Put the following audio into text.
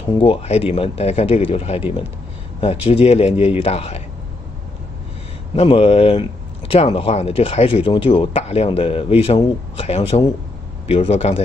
通过海底门，大家看这个就是海底门，直接连接于大海。那么这样的话呢，这海水中就有大量的微生物、海洋生物，比如说刚才。